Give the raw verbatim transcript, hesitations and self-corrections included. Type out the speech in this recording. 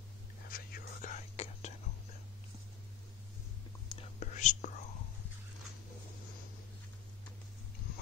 Have a Uruk-hai captain over there. They're very strong.